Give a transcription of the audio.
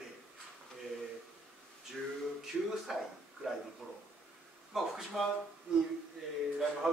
19歳くらいの頃、まあ、福島に、ライブハウ